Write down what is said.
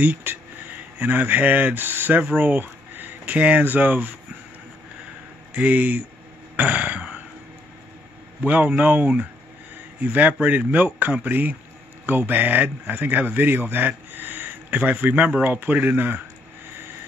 Leaked, and I've had several cans of a well-known evaporated milk company go bad. I think I have a video of that. If I remember, I'll put it in a